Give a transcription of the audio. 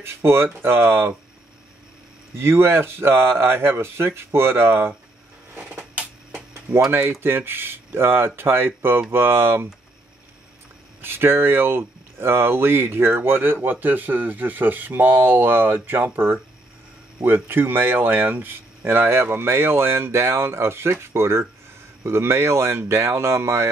6 foot I have a 6 foot 1/8 inch type of stereo lead here. What this is just a small jumper with two male ends, and I have a male end down, a 6 footer with a male end down on my